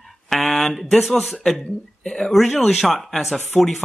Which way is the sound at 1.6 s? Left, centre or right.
Centre.